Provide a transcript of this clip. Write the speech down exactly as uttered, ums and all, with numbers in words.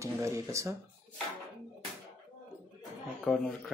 गरिएको छ। कर्नर।